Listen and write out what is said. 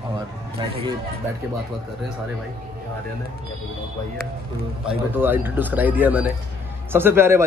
और बैठ के बात बात कर रहे हैं सारे भाई। ये आर्यन है, यहाँ पे विनोद भाई है, भाई को तो इंट्रोड्यूस करा ही दिया मैंने, सबसे प्यारे भाई।